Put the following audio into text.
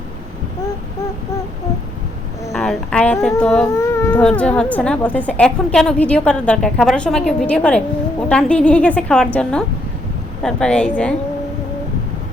আর আয়াতের তো ধৈর্য হচ্ছে না, বলতেছে এখন কেন ভিডিও করার দরকার, খাবারের সময় কেউ ভিডিও করে? ও টান দিয়ে নিয়ে গেছে খাওয়ার জন্য। তারপরে এই যে।